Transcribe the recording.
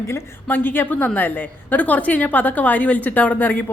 Monkey ക്യാപ്പും നന്നായല്ലേ? എന്നിട്ട് കുറച്ച് കഴിഞ്ഞപ്പോൾ അതൊക്കെ വാരി വലിച്ചിട്ട് അവിടെ നിന്ന് ഇറങ്ങി.